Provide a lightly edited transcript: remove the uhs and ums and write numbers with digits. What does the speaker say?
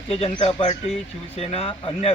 Bharatiya Janata party, Shiv Sena, अन्य.